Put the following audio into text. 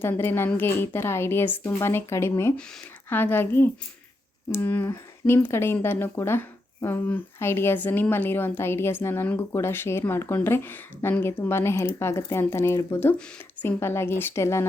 ಅಂತಂದರೆ ನನಗೆ ಈ ಥರ ಐಡಿಯಾಸ್ ತುಂಬಾ ಕಡಿಮೆ. ಹಾಗಾಗಿ ನಿಮ್ಮ ಕಡೆಯಿಂದನೂ ಕೂಡ ಐಡಿಯಾಸ್, ನಿಮ್ಮಲ್ಲಿರುವಂಥ ಐಡಿಯಾಸ್ನ ನನಗೂ ಕೂಡ ಶೇರ್ ಮಾಡಿಕೊಂಡ್ರೆ ನನಗೆ ತುಂಬಾ ಹೆಲ್ಪ್ ಆಗುತ್ತೆ ಅಂತಲೇ ಹೇಳ್ಬೋದು. ಸಿಂಪಲ್ಲಾಗಿ ಇಷ್ಟೆಲ್ಲ.